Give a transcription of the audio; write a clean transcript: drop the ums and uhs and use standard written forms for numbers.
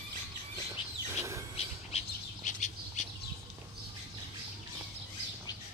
(no speech)